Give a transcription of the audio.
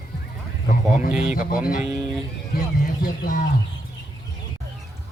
กระป๋อมใหญ่ กระป๋อมใหญ่ เซียนแหเซียนปลา